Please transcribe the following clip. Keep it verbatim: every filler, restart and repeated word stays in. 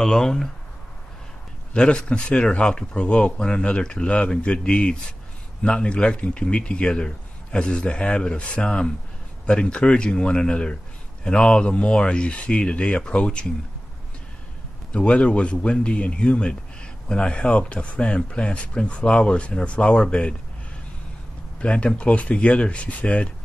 Alone? Let us consider how to provoke one another to love and good deeds, not neglecting to meet together, as is the habit of some, but encouraging one another, and all the more as you see the day approaching. The weather was windy and humid when I helped a friend plant spring flowers in her flower bed. "Plant them close together," she said.